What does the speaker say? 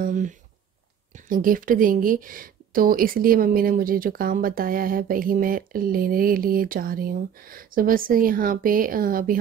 Gift देंगी, तो इसलिए मम्मी ने मुझे जो काम बताया है वही मैं लेने के लिए जा रही हूँ। सो बस यहाँ पे अभी।